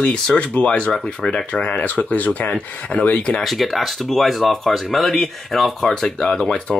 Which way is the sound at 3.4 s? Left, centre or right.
Centre.